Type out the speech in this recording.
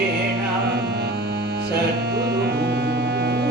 Sadhguru.